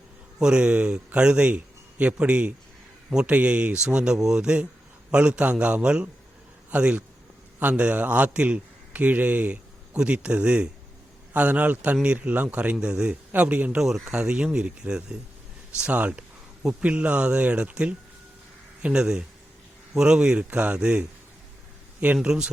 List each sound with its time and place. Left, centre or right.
0.3 s a man's voice: centre
13.7 s a man's voice: centre; by 22.3 s right
22.3 s speech: centre